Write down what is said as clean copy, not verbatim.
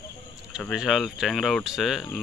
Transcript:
একটা বিশাল ট্যাংরা উঠছে।